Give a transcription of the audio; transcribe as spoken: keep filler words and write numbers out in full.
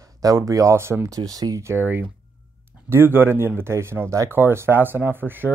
That would be awesome to see Jerry do good in the Invitational. That car is fast enough for sure.